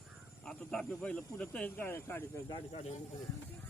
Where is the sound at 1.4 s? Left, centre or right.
Left.